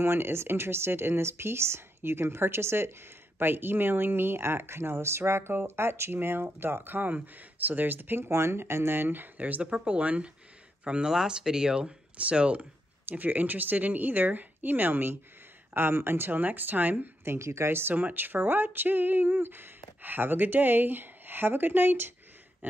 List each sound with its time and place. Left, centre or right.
0.0 s speech: right
3.3 s speech: right
6.1 s speech: right
7.2 s speech: right
9.8 s speech: right
12.2 s speech: right
13.1 s speech: right
15.7 s speech: right
17.2 s speech: right
17.9 s speech: right